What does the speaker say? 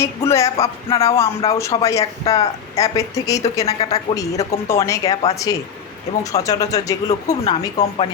অনেকগুলো অ্যাপ আপনারাও আমরাও সবাই একটা অ্যাপের থেকেই তো কেনাকাটা করি, এরকম তো অনেক অ্যাপ আছে এবং সচরাচর যেগুলো খুব নামি কোম্পানি।